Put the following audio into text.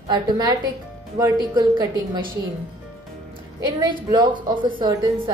Automatic vertical cutting machine, in which blocks of a certain